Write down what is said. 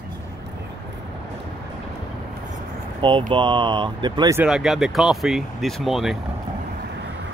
Of the place that I got the coffee this morning.